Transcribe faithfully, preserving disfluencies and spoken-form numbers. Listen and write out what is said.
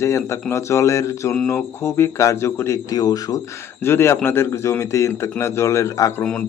অ্যান্থ্রাকনোজলের জন্য খুবই কার্যকরী একটি ওষুধ। যদি আপনাদের জমিতে অ্যান্থ্রাকনোজলের আক্রমণ।